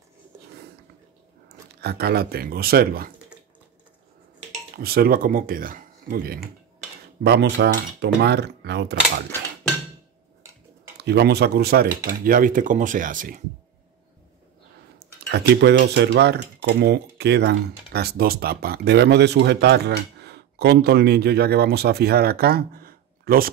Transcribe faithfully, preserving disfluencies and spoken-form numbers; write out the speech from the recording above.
Acá la tengo. Observa. Observa cómo queda. Muy bien. Vamos a tomar la otra parte. Y vamos a cruzar esta. Ya viste cómo se hace. Aquí puedo observar cómo quedan las dos tapas. Debemos de sujetarla con tornillo, ya que vamos a fijar acá los